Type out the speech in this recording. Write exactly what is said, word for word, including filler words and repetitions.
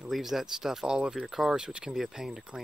It leaves that stuff all over your cars, which can be a pain to clean.